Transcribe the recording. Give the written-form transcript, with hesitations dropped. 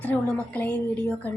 അത്രേ ഉള്ളൂ മക്കളെ. വീഡിയോ കണ്ട്.